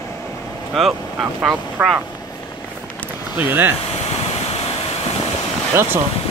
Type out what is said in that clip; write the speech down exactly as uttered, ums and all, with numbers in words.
Oh, I found the prop. Look at that. That's a